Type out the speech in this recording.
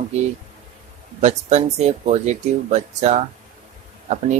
कि बचपन से पॉजिटिव बच्चा अपनी।